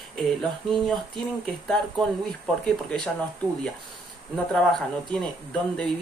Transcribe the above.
Los niños tienen que estar con Luis. ¿Por qué? Porque ella no estudia, no trabaja, no tiene dónde vivir.